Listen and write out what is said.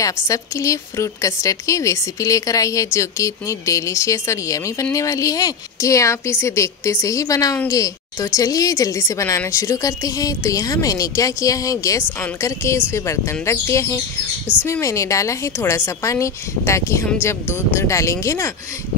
आप सबके लिए फ्रूट कस्टर्ड की रेसिपी लेकर आई है, जो कि इतनी डेलिशियस और यमी बनने वाली है कि आप इसे देखते से ही बनाओगे। तो चलिए जल्दी से बनाना शुरू करते हैं। तो यहाँ मैंने क्या किया है, गैस ऑन करके उस पर बर्तन रख दिया है। उसमें मैंने डाला है थोड़ा सा पानी, ताकि हम जब दूध डालेंगे ना,